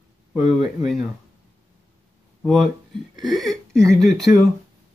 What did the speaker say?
Wait, wait, wait, wait, no. Well, you can do it too.